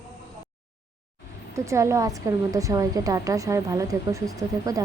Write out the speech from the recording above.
তো চলো আজকের মতো সবাইকে টাটা, সবাই ভালো থেকো, সুস্থ থেকো।